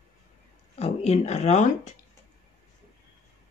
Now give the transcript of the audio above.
أو in around.